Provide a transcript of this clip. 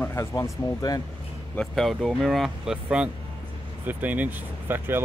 It has one small dent, left power door mirror, left front, 15-inch factory alloy.